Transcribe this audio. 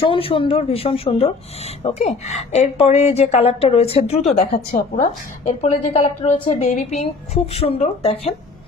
ভীষণ সুন্দর, ভীষণ সুন্দর। ওকে, এরপরে যে কালারটা রয়েছে দ্রুত দেখাচ্ছি আপুরা। এরপরে যে কালারটা রয়েছে বেবি পিঙ্ক, খুব সুন্দর দেখেন।